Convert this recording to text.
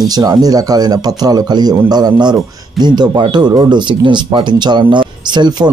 అన్ని రకాలైన పత్రాలు కలిగి ఉండాలన్నారు. దీంతో పాటు రోడ్డు సిగ్నల్స్ పాటించాలన్నారు. Cell phone.